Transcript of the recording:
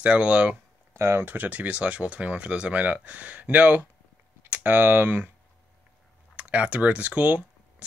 Down below, twitch.tv/wolf21 for those that might not know. Afterbirth is cool.